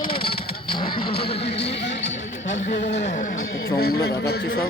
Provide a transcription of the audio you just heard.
চোঙগুলো দেখাচ্ছি সব।